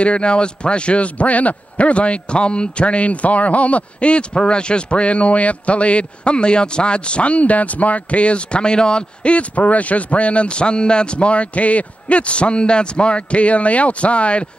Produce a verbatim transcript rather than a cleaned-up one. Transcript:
Leader now is Precious Bryn. Here they come, turning for home. It's Precious Bryn with the lead. On the outside, Sundance Marquis is coming on. It's Precious Bryn and Sundance Marquis. It's Sundance Marquis on the outside.